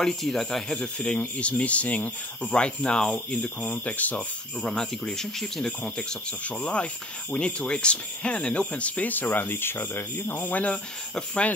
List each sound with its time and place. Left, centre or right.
0.0 s speech: centre
0.7 s speech: centre
4.6 s speech: centre; by 10.5 s left
10.5 s speech: left